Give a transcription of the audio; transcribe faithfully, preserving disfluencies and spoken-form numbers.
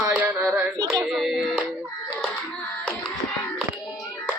రండి.